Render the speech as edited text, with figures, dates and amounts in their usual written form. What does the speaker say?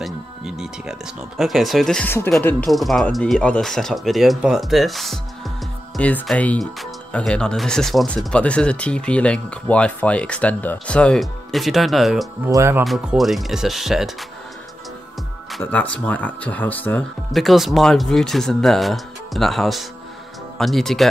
Then you need to get this knob. Okay, so this is something I didn't talk about in the other setup video, but this is a... Okay, none of this is sponsored, but this is a TP-Link Wi-Fi extender. So, if you don't know, where I'm recording is a shed. That's my actual house there. Because my router's in there, in that house, I need to get